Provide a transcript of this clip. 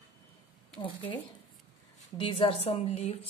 Okay, these are some leaves.